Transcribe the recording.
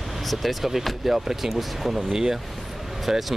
O C3 é o veículo ideal para quem busca economia, oferece